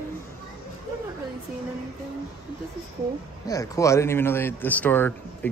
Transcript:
I'm not really seeing anything, but this is cool. Yeah, cool. I didn't even know this store